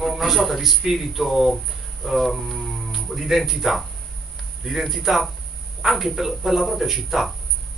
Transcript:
Una sorta di spirito di identità anche per la propria città.